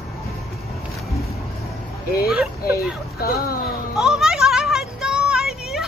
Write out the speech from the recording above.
It's a phone. Oh my god, I had no idea.